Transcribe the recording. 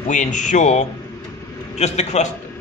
We ensure just the crust.